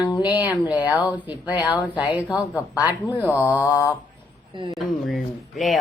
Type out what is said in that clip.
งแนมแล้วสิไปเอาใสเขาก็ปัดมือออก แล้ว